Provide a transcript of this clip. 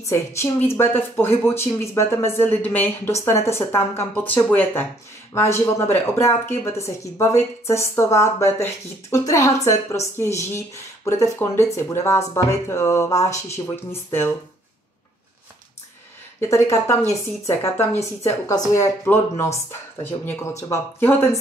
Čím víc budete v pohybu, čím víc budete mezi lidmi, dostanete se tam, kam potřebujete. Váš život nabere obrátky, budete se chtít bavit, cestovat, budete chtít utrácet, prostě žít, budete v kondici, bude vás bavit váš životní styl. Je tady karta měsíce. Karta měsíce ukazuje plodnost, takže u někoho třeba těhotenství.